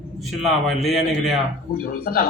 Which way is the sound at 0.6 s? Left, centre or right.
Centre.